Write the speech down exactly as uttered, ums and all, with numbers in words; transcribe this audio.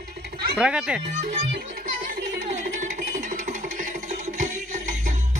ಪ್ರಗತಿ.